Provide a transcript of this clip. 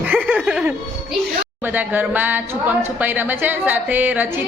બધા ઘરમાં છુપમ છુપાઈ રમે છે, સાથે રચિત.